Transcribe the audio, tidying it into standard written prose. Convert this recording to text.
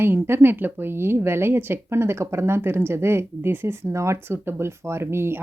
இன்டர்நெட்டில் போய் விலையை செக் பண்ணதுக்கப்புறம் தான் தெரிஞ்சது, this is not suitable for me.